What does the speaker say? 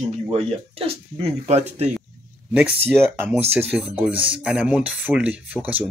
You are here, just doing part time. Next year, I'm going to set five goals and I'm going to fully focus on